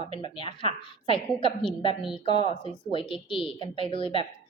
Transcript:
เป็นแบบนี้ค่ะ ใส่คู่กับหินแบบนี้ก็สวยๆเก๋ๆกันไปเลยแบบ